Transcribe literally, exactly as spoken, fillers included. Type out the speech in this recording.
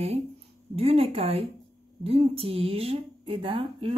D'une écaille, d'une tige et d'un.